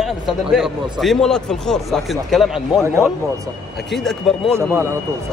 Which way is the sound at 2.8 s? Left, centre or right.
Centre.